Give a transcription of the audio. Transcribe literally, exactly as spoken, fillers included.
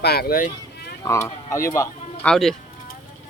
ปากเลย อ๋อ เอาอยู่บ่ เอาดิ